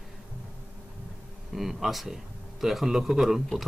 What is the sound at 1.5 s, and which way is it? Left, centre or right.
A man's voice, centre.